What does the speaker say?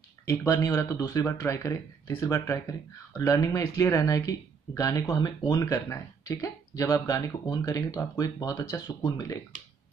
एक बार नहीं हो रहा तो दूसरी बार ट्राई करें, तीसरी बार ट्राई करें। और लर्निंग में इसलिए रहना है कि गाने को हमें ओन करना है, ठीक है। जब आप गाने को ओन करेंगे तो आपको एक बहुत अच्छा सुकून मिलेगा।